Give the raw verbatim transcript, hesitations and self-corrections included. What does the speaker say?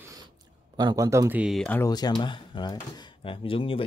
Con nào quan tâm thì alo xem đã. Đấy. Đấy, giống như vậy.